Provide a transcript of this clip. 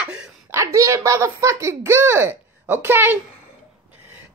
I did motherfucking good, okay?